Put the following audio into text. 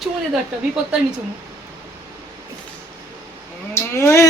চুমু দিয়ে দাও একটা, বিপত্তারিণী চুমু।